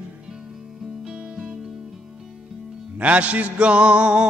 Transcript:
Now she's gone.